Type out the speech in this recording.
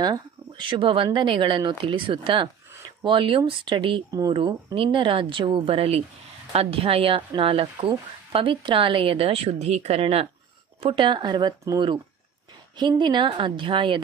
ಶುಭವಂದನೆಗಳನ್ನು ತಿಳಿಸುತ್ತಾ volume study 3, ನಿನ್ನ ರಾಜ್ಯವು ಬರಲಿ, ಅಧ್ಯಾಯ 4, ಪವಿತ್ರಾಲಯದ ಶುದ್ಧೀಕರಣ, ಪುಟ 63. ಹಿಂದಿನ ಅಧ್ಯಾಯದ.